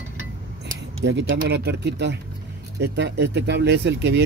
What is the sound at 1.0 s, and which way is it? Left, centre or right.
Speech, right.